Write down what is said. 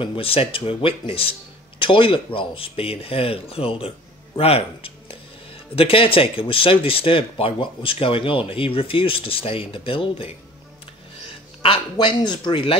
Was said to have witnessed toilet rolls being hurled around. The caretaker was so disturbed by what was going on, he refused to stay in the building. At Wednesbury